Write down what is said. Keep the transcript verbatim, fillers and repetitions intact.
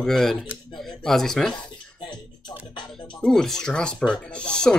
Good. Ozzie Smith. Ooh, the Strasburg. So